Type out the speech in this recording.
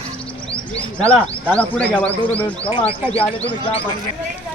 चला दादा, पुढे घ्या बरं दोघं मिळून. कवा आत्ता जे आले तुम्ही, चहा पाणी.